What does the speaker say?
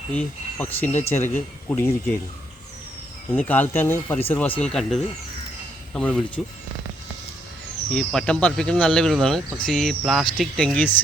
ഈ പക്ഷിന്റെ ചിറക് കുടുങ്ങിയിരിക്കുകയായിരുന്നു. ഇന്ന് കാലത്താണ് പരിസരവാസികൾ കണ്ടത്. നമ്മൾ വിളിച്ചു. ഈ പട്ടം പറപ്പിക്കുന്നത് നല്ല വിനോദമാണ്. പക്ഷേ ഈ പ്ലാസ്റ്റിക് ടെങ്കീസ്.